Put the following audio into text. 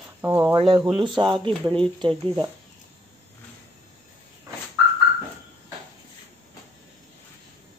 ಒಳ್ಳೆ ಹುಲುಸಾಗಿ ಬೆಳೆಯುತ್ತೆ ಗಿಡ.